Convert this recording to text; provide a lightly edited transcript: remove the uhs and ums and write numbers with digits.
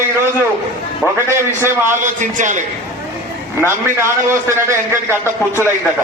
ఈరోజు ఒకటే విషయం ఆలోచించాలి. నమ్మి నానబోస్తేనట వెనకటికి అంత పుచ్చులైందట.